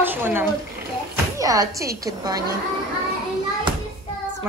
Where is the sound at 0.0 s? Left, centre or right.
Centre.